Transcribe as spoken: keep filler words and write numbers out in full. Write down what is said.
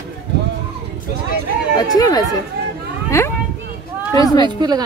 अच्छी है वैसे, हैं? फ्रिज में।